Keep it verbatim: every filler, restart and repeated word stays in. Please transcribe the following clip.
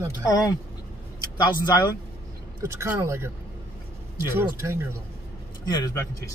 Not bad. Um, Thousand Island. It's kind of like it. It's a little Yeah, it is. Tangier though. Yeah, it is, but I can taste it.